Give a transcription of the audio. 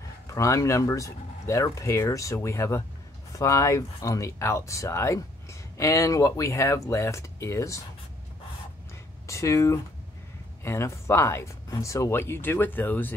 Prime numbers that are pairs, so we have a 5 on the outside. And what we have left is 2 and a 5. And so what you do with those